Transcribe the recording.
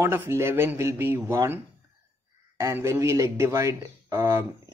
Mod of 11 will be 1, and when we like divide